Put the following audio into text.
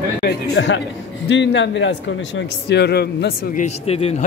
Evet. Düğünden biraz konuşmak istiyorum. Nasıl geçti düğün?